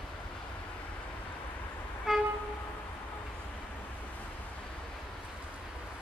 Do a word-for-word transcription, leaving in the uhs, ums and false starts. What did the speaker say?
(no speech)